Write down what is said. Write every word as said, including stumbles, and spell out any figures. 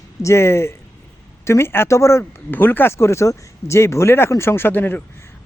যে তুমি এত বড় ভুল কাজ করেছো, যেই ভুলের এখন সংশোধনের।